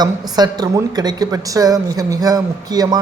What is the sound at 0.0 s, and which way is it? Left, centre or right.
Speech, centre.